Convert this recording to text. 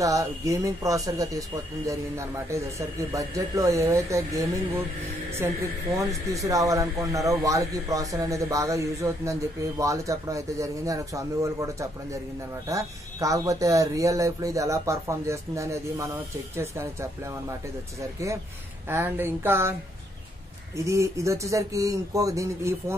Gaming ప్రాసెసర్గా తీసుకొచ్చడం జరిగింది అనమాట. ఇది వచ్చేసరికి బడ్జెట్లో ఏవైతే gaming centric phones తీసుకురావాలనుకుంటున్నారో వాళ్ళకి ఈ ప్రాసెసర్ అనేది బాగా యూజ్ అవుతుందని చెప్పి వాళ్ళు చెప్పడం అయితే జరిగింది. అండ్ స్వామి వాళ్ళు కూడా చెప్పడం జరిగింది అనమాట. కాకపోతే రియల్ లైఫ్లో ఇది ఎలా పర్ఫామ్ చేస్తుంది అనేది మనం చెక్ చేసి కానీ చెప్పలేమన్నమాట ఇది వచ్చేసరికి. అండ్ ఇంకా ఇది వచ్చేసరికి ఇంకో దీనికి ఈ ఫోన్.